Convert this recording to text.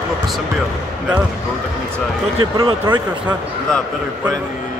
Klupi sam bio nekoliko utakmica. To ti je prva trojka, šta? Da, prvi poen i